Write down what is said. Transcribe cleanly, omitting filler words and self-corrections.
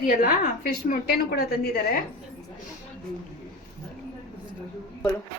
ಇದೆಯಲ್ಲ, ಫಿಶ್ ಮೊಟ್ಟೆನೂ ಕೂಡ ತಂದಿದ್ದಾರೆ.